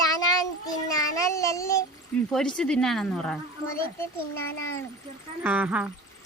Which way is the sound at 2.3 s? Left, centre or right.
Centre.